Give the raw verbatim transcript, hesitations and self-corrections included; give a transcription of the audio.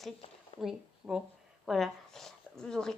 Oui, bon, voilà. Vous aurez.